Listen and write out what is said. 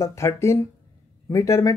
13 metre में।